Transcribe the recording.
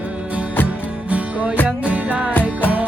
ก็ยังไม่ได้กอ